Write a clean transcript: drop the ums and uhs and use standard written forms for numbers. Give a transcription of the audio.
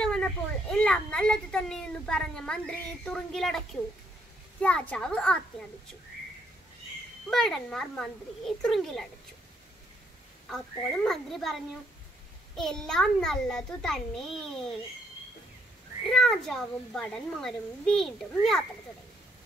വന്നപ്പോൾ എല്ലാം നല്ലത് തന്നെയെന്ന് പറഞ്ഞ മന്ത്രിയെ തുറുങ്കിലടയ്ക്കൂ, രാജാവ് ആജ്ഞാപിച്ചു. ഭടന്മാർ മന്ത്രിയെ തുറുങ്കിലടച്ചു. അപ്പോഴും മന്ത്രി പറഞ്ഞു, എല്ലാം നല്ലതു തന്നെ. രാജാവും ഭടന്മാരും വീണ്ടും യാത്ര തുടങ്ങി.